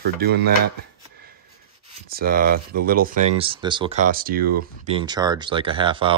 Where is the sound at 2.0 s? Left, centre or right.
Right.